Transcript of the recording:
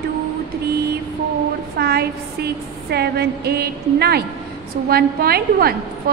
2, 3, 4, 5, 6, 7, 8, 9. So 1.1.